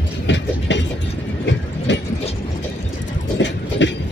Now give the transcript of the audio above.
(no speech)